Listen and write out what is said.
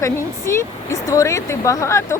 Камінці і створити багато.